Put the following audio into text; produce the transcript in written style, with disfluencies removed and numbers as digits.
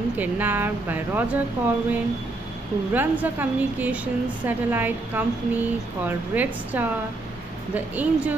Kidnapped by Roger Corwin, who runs a communications satellite company called Red Star. The angel.